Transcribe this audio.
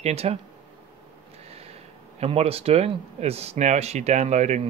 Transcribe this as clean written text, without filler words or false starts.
Enter. And what it's doing is now actually downloading